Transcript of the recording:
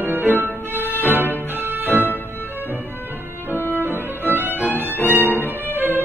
(no speech)